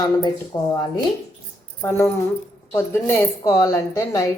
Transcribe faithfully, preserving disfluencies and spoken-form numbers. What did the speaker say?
నానబెట్టుకోవాలి. మనం పొద్దున్నే వేసుకోవాలంటే నైట్.